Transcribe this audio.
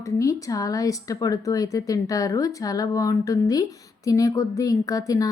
వాటిని చాలా ఇష్టపడుతూ అయితే తింటారు. చాలా బాగుంటుంది. తినే కొద్దీ ఇంకా తినాలి.